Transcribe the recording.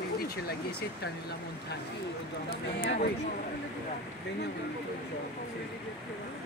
Lì c'è la chiesetta nella montagna. Poi veniamo un altro giorno, sì.